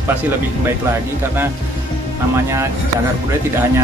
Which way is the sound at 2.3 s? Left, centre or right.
Centre.